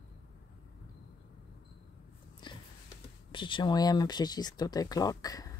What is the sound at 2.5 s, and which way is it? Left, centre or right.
Sniff, centre.